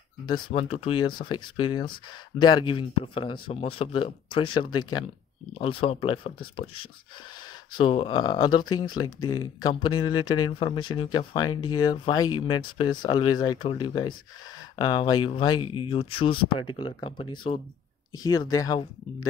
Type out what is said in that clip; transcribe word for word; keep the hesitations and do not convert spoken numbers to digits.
This one to two years of experience, they are giving preference. So most of the fresher, they can also apply for these positions. So uh, other things like the company related information you can find here. Why MedSpace, always I told you guys, uh, why why you choose particular company. So here they have.